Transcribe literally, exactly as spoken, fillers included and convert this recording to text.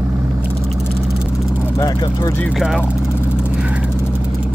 I'm gonna back up towards you, Kyle.